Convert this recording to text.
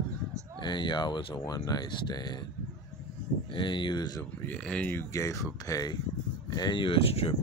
And y'all was a one night stand. And you gay for pay. And you a stripper.